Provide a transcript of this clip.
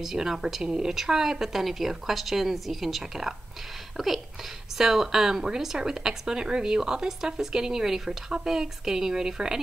You an opportunity to try, but then if you have questions, you can check it out. Okay, so we're going to start with exponent review. All this stuff is getting you ready for topics, getting you ready for any.